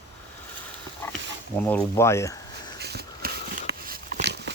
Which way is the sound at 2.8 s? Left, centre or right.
Right.